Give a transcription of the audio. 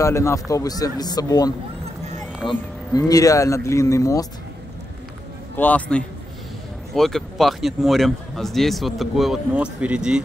На автобусе в Лиссабон. Нереально длинный мост. Классный. Ой, как пахнет морем. А здесь вот такой вот мост впереди.